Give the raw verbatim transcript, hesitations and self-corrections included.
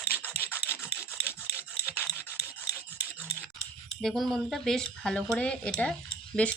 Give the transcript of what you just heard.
দেখুন বন্ধুরা, বেশ ভালো করে এটা বেশ।